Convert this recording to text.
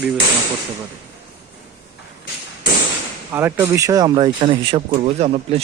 বিবেচনা করতে পারি। আর একটা বিষয় আমরা এখানে হিসাব করব যে আমরা প্লেন।